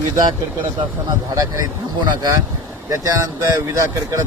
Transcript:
विजा कडकडत असताना झाडाखाली थांबू नका. त्याच्यानंतर विजा कडकडत.